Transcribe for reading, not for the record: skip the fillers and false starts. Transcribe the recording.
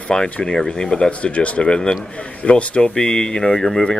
Fine-tuning everything, but that's the gist of it. And then it'll still be, you know, you're moving.